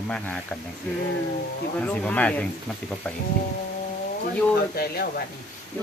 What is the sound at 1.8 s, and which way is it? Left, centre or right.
Speech, centre.